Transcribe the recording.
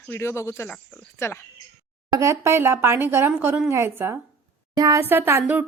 Video बघूचं लागतं. चला, सगळ्यात पहिला पाणी गरम करून घ्यायचा. ह्या असा तांदूळ.